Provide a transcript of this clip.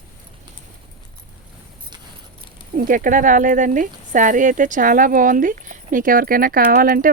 ఇంకెక్కడా రాలేదండి. శారీ అయితే చాలా బాగుంది. మీకు ఎవరికైనా కావాలంటే.